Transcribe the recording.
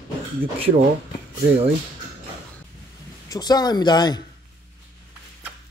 6kg 그래요. 죽상어입니다.